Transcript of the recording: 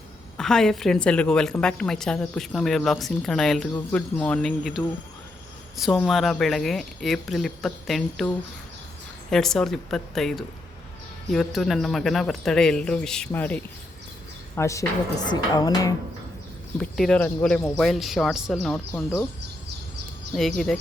Hi friends, ಎಲ್ರಿಗೂ welcome back to my channel Pushpa Meera blogs in Kannada. ಎಲ್ರಿಗೂ good morning. ಇದು ಸೋಮವಾರ ಬೆಳಗ್ಗೆ, ಏಪ್ರಿಲ್ 28, 2025. ಇವತ್ತು ನನ್ನ ಮಗನ ಬರ್ತಡೇ. ಎಲ್ಲರೂ ವಿಶ್ ಮಾಡಿ ಆಶೀರ್ವದಿಸಿ. ಅವನೇ ಬಿಟ್ಟಿರೋ ರಂಗೋಲಿ ಮೊಬೈಲ್ ಶಾರ್ಟ್ಸಲ್ಲಿ ನೋಡಿಕೊಂಡು ಹೇಗಿದೆ.